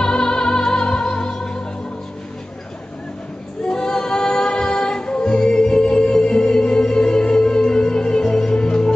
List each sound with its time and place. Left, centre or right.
0.0 s music: centre
3.6 s music: centre